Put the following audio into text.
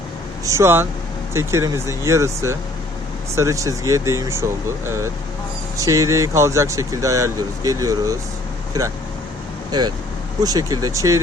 Şu an tekerimizin yarısı sarı çizgiye değmiş oldu. Evet. Çeyreği kalacak şekilde ayarlıyoruz. Geliyoruz. Fren. Evet. Bu şekilde çeyreği.